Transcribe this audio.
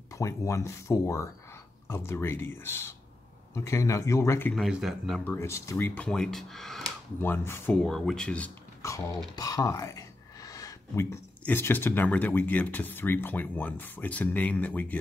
0.14 of the radius. Okay, now you'll recognize that number as 3.14, which is called pi. It's just a number that we give to 3.1. It's a name that we give.